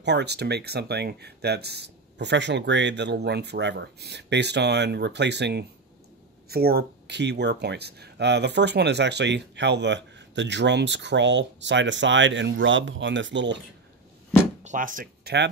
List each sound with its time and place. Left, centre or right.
0.0 s speech: right
14.6 s speech: right